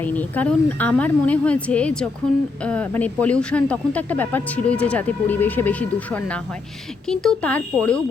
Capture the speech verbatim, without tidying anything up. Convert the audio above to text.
কারণ আমার মনে হয়েছে যখন মানে পলিউশান তখন তো একটা ব্যাপার ছিলই যে যাতে পরিবেশে বেশি দূষণ না হয়, কিন্তু তারপরেও।